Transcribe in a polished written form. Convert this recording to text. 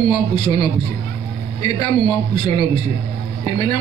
Ngwa kushona kushe. Eta mu ngwa kushona kushe. Temene.